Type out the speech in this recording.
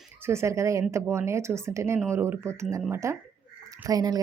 చూసారు కదా ఎంత బాగున్నాయో, చూస్తుంటేనే నోరు ఊరిపోతుంది అనమాట. ఫైనల్గా.